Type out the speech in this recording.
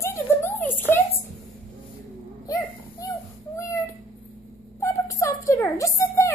Did in the movies, kids. You weird fabric softener. Just sit there.